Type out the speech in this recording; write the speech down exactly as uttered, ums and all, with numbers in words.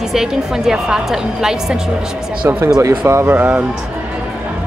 Segen von dir Vater und bleibst dann schuldig, bis er Something about your father and.